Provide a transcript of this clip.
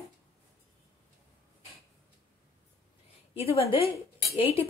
இது வந்து 80.